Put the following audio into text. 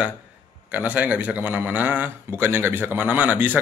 Karena saya nggak bisa kemana-mana, bukannya nggak bisa kemana-mana, bisa.